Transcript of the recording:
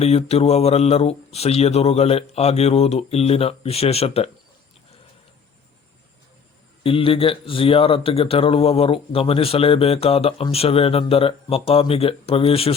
ನಡೆಯುತ್ತಿರುವವರೆಲ್ಲರೂ ಸಯ್ಯದರುಗಳೇ ಆಗಿರುವುದು ಇಲ್ಲಿನ ವಿಶೇಷತೆ. ಇಲ್ಲಿಗೆ ಝಿಯಾರತ್ಗೆ ತೆರಳುವವರು ಗಮನಿಸಲೇಬೇಕಾದ ಅಂಶವೇನೆಂದರೆ ಮಕಾಮಿಗೆ.